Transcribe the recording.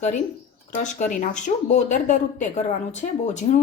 Crush કરી નાખશું. બહુ દરદરું તે કરવાનું છે, બહુ ઝીણું.